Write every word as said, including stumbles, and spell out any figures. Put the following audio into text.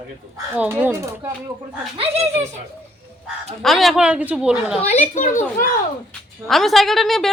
ও moon, আমি এখন আর কিছু বলবো না। আমি সাইকেলটা নিয়ে।